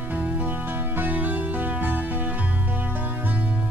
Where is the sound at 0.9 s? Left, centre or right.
Right.